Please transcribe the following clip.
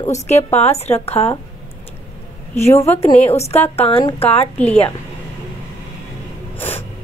उसके पास रखा। युवक ने उसका कान काट लिया।